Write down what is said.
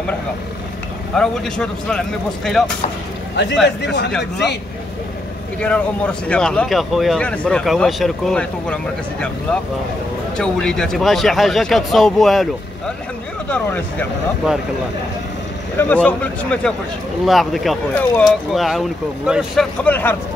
مرحبا. راه ولدي شوية البصله لعمي بوسقيله. أزيد اسيدي محمد زيد. كي دايرة الأمور سيدي عبد الله؟ الله يحفظك أخويا، مبروك عواشركم. الله يطول عمرك سيدي عبد الله. انت ووليداتك. تبغى شي حاجة كتصوبوها له. الحمد لله ضروري سيدي عبد الله. بارك الله. الا ما صوبلكش ما تاكلش. الله يحفظك أخويا. الله يعاونكم. الله الشرط قبل الحرث.